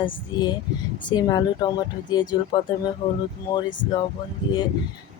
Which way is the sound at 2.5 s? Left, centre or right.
Left.